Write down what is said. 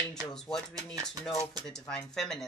Angels, what do we need to know for the Divine Feminine?